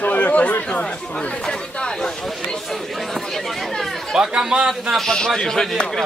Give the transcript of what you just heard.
Покомандно по два человека.